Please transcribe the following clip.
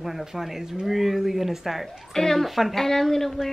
When the fun is really gonna start. It's gonna be fun packed. And I'm gonna wear